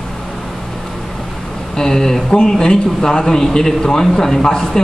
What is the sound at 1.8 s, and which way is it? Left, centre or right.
A man's voice, centre.